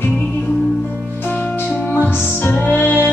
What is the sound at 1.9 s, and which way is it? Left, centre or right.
Music, left.